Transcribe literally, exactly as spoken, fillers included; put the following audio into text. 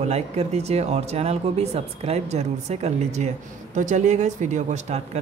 Like कर दीजिए और चैनल को भी सब्सक्राइब ज़रूर से कर लीजिए। तो चलिए गाइस वीडियो को स्टार्ट कर।